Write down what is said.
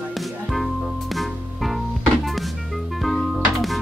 Idea.